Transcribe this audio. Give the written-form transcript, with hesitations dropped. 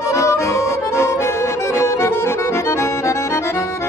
(no speech)